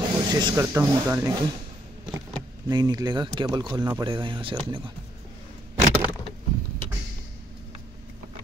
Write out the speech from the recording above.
कोशिश करता हूँ निकालने की, नहीं निकलेगा, केबल खोलना पड़ेगा यहाँ से अपने को।